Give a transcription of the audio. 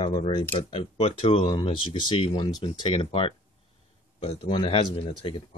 Out already, but I bought two of them. As you can see, one's been taken apart, but the one that hasn't been taken apart.